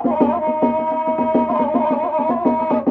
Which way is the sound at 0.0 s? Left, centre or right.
Left.